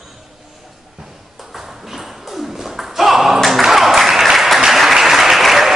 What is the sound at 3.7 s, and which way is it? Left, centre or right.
Applause, centre.